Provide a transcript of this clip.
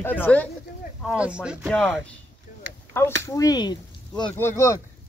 That's it. Oh my gosh. How sweet. Look, look, look.